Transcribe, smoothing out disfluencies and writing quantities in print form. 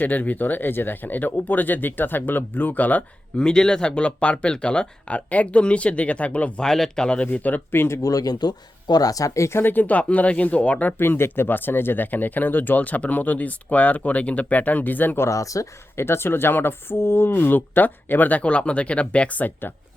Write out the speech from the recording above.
শেডের ভিতরে। এই যে দেখেন, এটা উপরে যে দিকটা থাকবে ব্লু কালার, মিডলে থাকবে পার্পেল কালার, আর একদম নিচের দিকে থাকবে ভায়োলেট কালারের ভিতরে প্রিন্টগুলো কিন্তু করা আছে। আর এখানে কিন্তু আপনারা কিন্তু ওয়াটার প্রিন্ট দেখতে পাচ্ছেন। এই যে দেখেন, এখানে কিন্তু জল ছাপের মতো স্কোয়ার করে কিন্তু প্যাটার্ন ডিজাইন করা আছে। এটা ছিল জামাটা ফুল লুকটা। এবার দেখো আপনাদেরকে এটা ব্যাক সাইডটা।